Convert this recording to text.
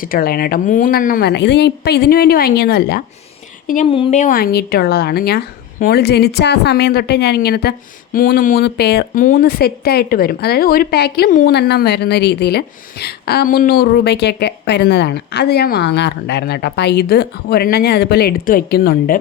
വാങ്ങിച്ചിട്ടുള്ളതാണ് കേട്ടോ. മൂന്നെണ്ണം വരണം. ഇത് ഞാൻ ഇപ്പം ഇതിനു വേണ്ടി വാങ്ങിയൊന്നുമല്ല, ഇത് ഞാൻ മുമ്പേ വാങ്ങിയിട്ടുള്ളതാണ്. ഞാൻ മോള് ജനിച്ച ആ സമയം തൊട്ടേ ഞാൻ ഇങ്ങനത്തെ മൂന്ന് മൂന്ന് പേർ മൂന്ന് സെറ്റായിട്ട് വരും. അതായത് ഒരു പാക്കിൽ മൂന്നെണ്ണം വരുന്ന രീതിയിൽ 300 രൂപയ്ക്കൊക്കെ വരുന്നതാണ്. അത് ഞാൻ വാങ്ങാറുണ്ടായിരുന്നു കേട്ടോ. അപ്പോൾ ഇത് ഒരെണ്ണം ഞാൻ അതുപോലെ എടുത്ത് വയ്ക്കുന്നുണ്ട്.